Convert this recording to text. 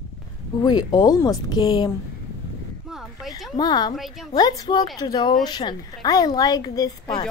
We almost came. Mom, let's walk to the ocean. I like this path.